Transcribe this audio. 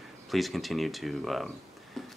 Please continue to